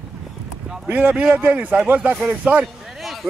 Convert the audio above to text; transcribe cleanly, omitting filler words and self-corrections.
Bine, bine, Denis, ai văzut dacă le sari?